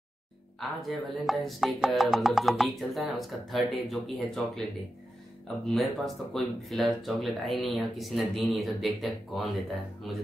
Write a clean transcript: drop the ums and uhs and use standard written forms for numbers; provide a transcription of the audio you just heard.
आज है Valentine's day का, मतलब जो वीक चलता है ना उसका थर्ड डे, जो कि है चॉकलेट डे। अब मेरे पास तो कोई फिलहाल चॉकलेट आई नहीं है, किसी ने दी नहीं है, तो देखते हैं कौन देता है। मुझे।